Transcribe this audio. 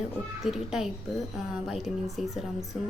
ഒത്തിരി type vitamin C സിറംസും.